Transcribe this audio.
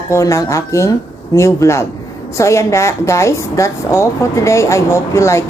Ako ng aking new vlog. So ayan guys, that's all for today. I hope you like.